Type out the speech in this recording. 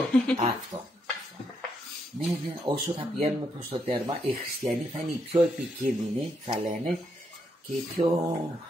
Αυτό. Ναι, όσο θα πηγαίνουμε προς το τέρμα, οι χριστιανοί θα είναι οι πιο επικίνδυνοι, θα λένε, και οι πιο.